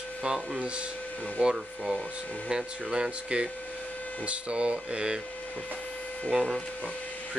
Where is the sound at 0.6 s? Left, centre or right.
Right.